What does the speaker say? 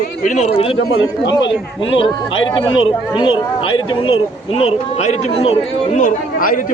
700 750 50 300 1300 300 1300 300 1300 300 1000.